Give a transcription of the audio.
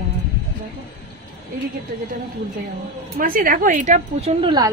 দেখো এদিকেরটা যেটা আমি তুলতে যাবো। মাসি দেখো এটা প্রচন্ড লাল।